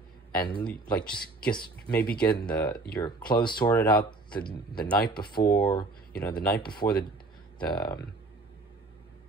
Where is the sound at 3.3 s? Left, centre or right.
Centre.